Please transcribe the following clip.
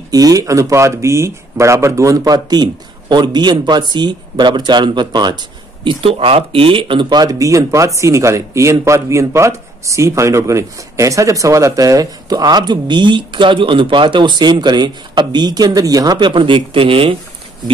ए अनुपात बी बराबर 2:3 और बी अनुपात सी बराबर 4:5। इस तो आप ए अनुपात बी अनुपात सी निकालें, ए अनुपात बी अनुपात सी फाइंड आउट करें। ऐसा जब सवाल आता है तो आप जो बी का जो अनुपात है वो सेम करें। अब बी के अंदर यहां पे अपन देखते हैं।